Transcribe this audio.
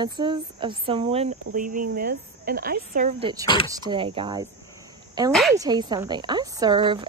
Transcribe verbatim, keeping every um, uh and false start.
Chances of someone leaving this, and I served at church today, guys. And let me tell you something. I serve